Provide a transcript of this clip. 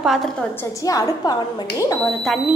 பாத்திரத்தை வச்சாச்சு. அடுப்பை ஆன் பண்ணி நம்ம அந்த தண்ணி.